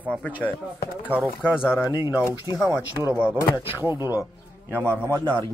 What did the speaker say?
Фанпеча, коробка, зарядник, наушник, ҳама чӣ дора, бародаро. Ина чехол дора. Ина марҳамат, ина.